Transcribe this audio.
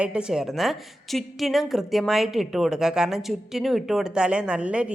ചേർന്ന് ചുറ്റിനും കൃത്യമായിട്ട് ഇട്ട് കൊടുക്കുക. കാരണം ചുറ്റിനും ഇട്ട് കൊടുത്താലേ നല്ല